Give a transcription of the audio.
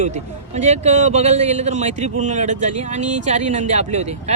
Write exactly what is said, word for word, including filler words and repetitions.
होते. म्हणजे एक बघायला गेलं तर मैत्रीपूर्ण लढत झाली आणि चारही नंदी आपले होते. काय?